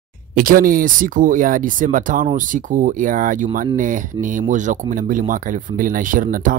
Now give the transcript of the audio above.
Ikiwa ni siku ya Disemba 5, siku ya Jumanne, ni mwezi wa 12 mwaka 2023.